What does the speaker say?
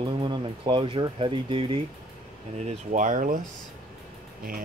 Aluminum enclosure, heavy duty, and it is wireless. And